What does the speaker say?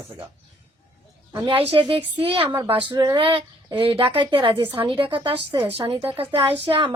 আমি আইসে দেখছি আমার বাসুরের এই ডাকাইতেরা যে সানি ডাকাত আসছে, সানি ডাকাতে আইসে।